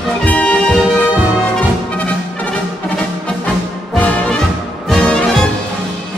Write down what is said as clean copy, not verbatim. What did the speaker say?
(no speech)